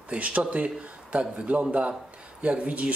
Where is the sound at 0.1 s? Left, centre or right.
Right.